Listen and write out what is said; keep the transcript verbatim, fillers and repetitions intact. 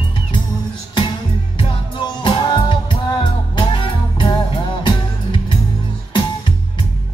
Doing this town ain't got no wow, wow, wow, wow.